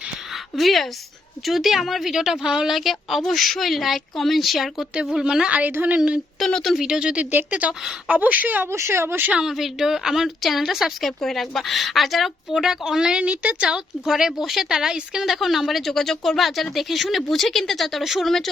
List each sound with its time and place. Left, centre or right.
0.5 s a woman's voice: centre
5.1 s speech: centre
5.5 s a woman's voice: right
6.4 s speech: centre
6.7 s speech: centre
7.6 s a woman's voice: right
8.6 s speech: right
9.4 s a woman's voice: centre
11.0 s a woman's voice: centre
13.2 s speech: right
14.1 s speech: centre
15.2 s a woman's voice: centre
15.9 s a woman's voice: centre
18.0 s speech: centre